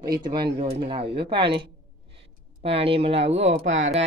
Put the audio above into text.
इत मन रोज मिलाओ पानी, पानी मिलाओ पार।